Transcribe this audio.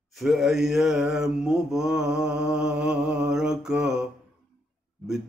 في أيام مباركة.